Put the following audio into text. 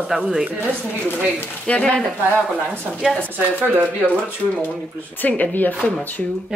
Derudaf. Det er næsten helt ubehageligt. Ja, det er det. Der plejer at gå langsomt. Ja. Altså, jeg føler, at jeg bliver 28 i morgen lige pludselig. Tænk, at vi er 25.